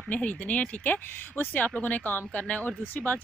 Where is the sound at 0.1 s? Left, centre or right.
Left.